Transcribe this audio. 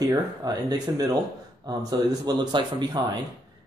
Here, index and middle. So this is what it looks like from behind.